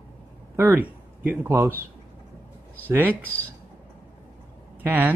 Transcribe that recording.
30, getting close. 6, 10.